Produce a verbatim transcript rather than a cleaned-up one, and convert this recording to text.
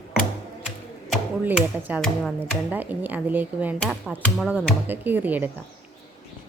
ഉള്ളിയൊക്കെ ചതഞ്ഞ് വന്നിട്ടുണ്ട്. ഇനി അതിലേക്ക് വേണ്ട പച്ചമുളക് നമുക്ക് കീറിയെടുക്കാം.